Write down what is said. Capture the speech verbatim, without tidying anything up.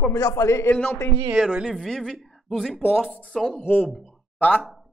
Como eu já falei, ele não tem dinheiro, ele vive dos impostos, que são um roubo, tá?